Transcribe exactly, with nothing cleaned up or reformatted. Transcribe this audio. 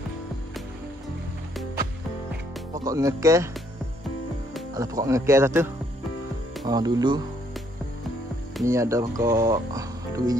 Pokok ngeke. Ada pokok ngeke satu. Ha, dulu. Ni ada pokok durian.